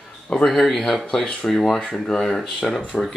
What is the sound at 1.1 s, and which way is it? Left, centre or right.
Speech, centre.